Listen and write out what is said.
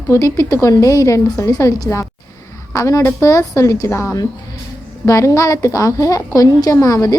புதுப்பித்து கொண்டே இருன்னு சொல்லிச்சுதான். அவனோட பர்ஸ் சொல்லிச்சுதான், வருங்காலத்துக்காக கொஞ்சமாவது.